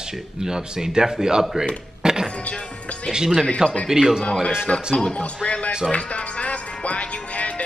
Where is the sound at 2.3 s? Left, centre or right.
Left.